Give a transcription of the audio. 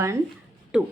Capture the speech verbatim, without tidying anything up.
One, two.